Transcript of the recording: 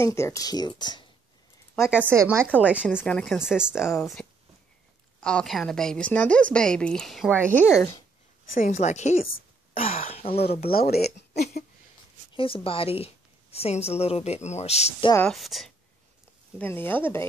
Think they're cute. Like I said, my collection is going to consist of all kind of babies. Now this baby right here seems like he's a little bloated. His body seems a little bit more stuffed than the other baby.